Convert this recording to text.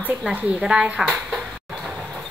30 นาทีก็ได้ค่ะ